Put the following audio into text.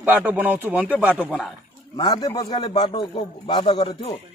बाटो बनाउँछु भन्थ्यो, बाटो बनायो। महादेव बजगाईले बाटोको वादा गरेको थियो।